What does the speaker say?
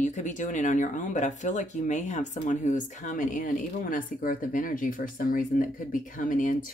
You could be doing it on your own, but I feel like you may have someone who is coming in, even when I see growth of energy for some reason, that could be coming in.